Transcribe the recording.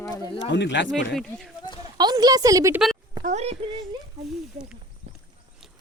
ಅವನಿಗೆ ಗ್ಲಾಸ್ ಕೊಡೆ. ಅವ್ನ ಗ್ಲಾಸಲ್ಲಿ ಬಿಟ್ಟು ಬಂದು.